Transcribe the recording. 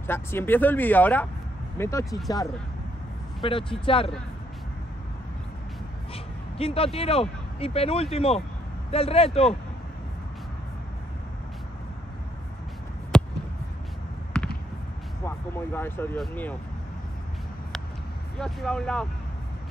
O sea, si empiezo el vídeo ahora, meto chicharro. Pero chicharro. Quinto tiro y penúltimo del reto. Buah, cómo iba eso, Dios mío. Dios iba a un lado.